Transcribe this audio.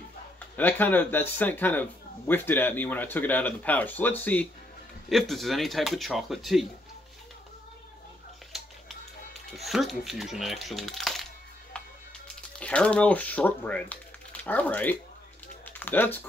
And that scent kind of whiffed it at me when I took it out of the pouch. So let's see if this is any type of chocolate tea. It's a fruit infusion, actually. Caramel shortbread. All right. That's